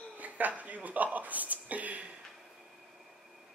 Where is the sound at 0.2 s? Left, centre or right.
Right.